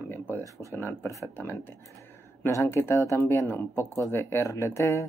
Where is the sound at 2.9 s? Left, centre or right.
Left.